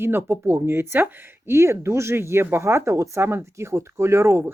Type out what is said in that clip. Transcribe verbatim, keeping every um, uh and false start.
Поповнюється. І дуже є багато от саме таких от кольорових.